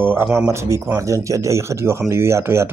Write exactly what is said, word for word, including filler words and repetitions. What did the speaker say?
Avant match bi commencé, dañ ci indi ay xët yoo xam ne yu yaatu yaatu.